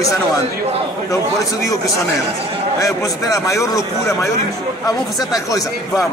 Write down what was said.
Coisa não anda. Então, por isso digo que são elas. Eu posso ter a maior loucura, a maior. Ah, vamos fazer tal coisa. Vamos.